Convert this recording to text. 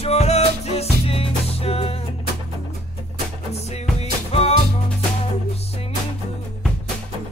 Short of distinction, I say we've all gone tired of singing blues.